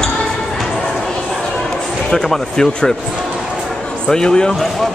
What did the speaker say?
I feel like I'm on a field trip. Don't you, Leo?